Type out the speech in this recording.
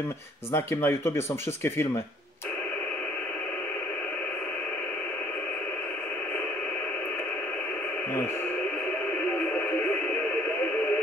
Znakiem na YouTubie są wszystkie filmy. Ach.